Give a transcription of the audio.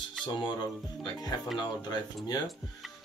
Somewhere like half an hour drive from here.